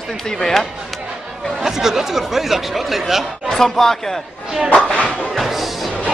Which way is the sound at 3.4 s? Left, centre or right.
Centre.